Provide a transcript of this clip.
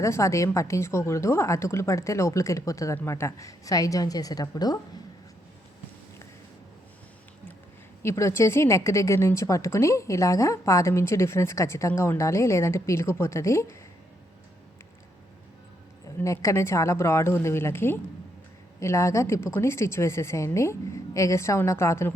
So అదేం పట్టించుకోకూడదు, అతుకులు పడితే లోపలికి వెళ్ళిపోతుంది అనమాట సైడ్ జాయిన్ చేసేటప్పుడు. ఇప్పుడు వచ్చేసి నెక్ దగ్గర నుంచి పట్టుకుని ఇలాగా పాదం ఇంచు డిఫరెన్స్ ఖచ్చితంగా ఉండాలి, లేదంటే పీలుకుపోతుంది. నెక్ అనేది చాలా బ్రాడ్ ఉంది వీళ్ళకి. ఇలాగా తిప్పుకుని స్టిచ్ వేసేసేయండి. ఎగస్ట్రా ఉన్న క్లాత్ను.